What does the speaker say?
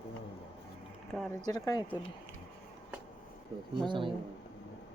Car ಕಾಯ್ತು. ತುಂಬ ಚೆನ್ನಾಗಿದೆ.